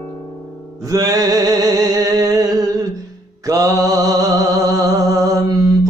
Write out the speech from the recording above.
Del campo.